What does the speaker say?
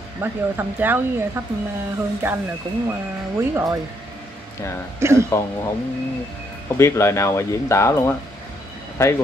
Bác vô thăm cháu với thắp hương cho anh là cũng quý rồi. Con cũng không biết lời nào mà diễn tả luôn á. Thấy.